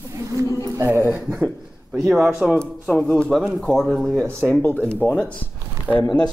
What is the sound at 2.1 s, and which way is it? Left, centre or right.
Speech, centre.